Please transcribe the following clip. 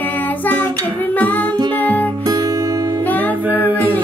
As I can remember, never really.